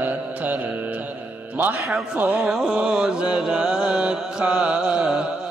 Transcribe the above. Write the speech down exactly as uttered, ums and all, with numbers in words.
पत्थर महफूज रखा।